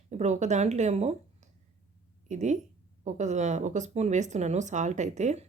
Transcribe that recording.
ఇప్పుడు ఒక దాంట్లో ఏమో ఇది ఒక స్పూన్ వేస్తున్నాను సాల్ట్ అయితే.